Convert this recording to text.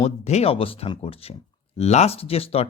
মধ্যেই অবস্থান করছে। লাস্ট যে স্তর।